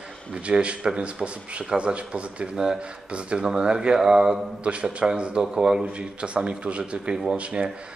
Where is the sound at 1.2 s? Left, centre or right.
Centre.